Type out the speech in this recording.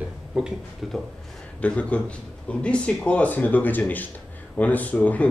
Ok, to je to. Dakle, kod DC kola se ne događa ništa. One su